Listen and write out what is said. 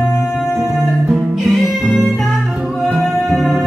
In other words.